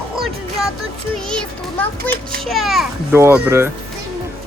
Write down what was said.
Хочу я то цю їсти, вона пече. Добре. Сильно.